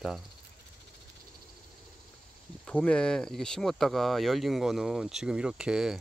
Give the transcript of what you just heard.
봄에 이게 심었다가 열린 거는 지금 이렇게.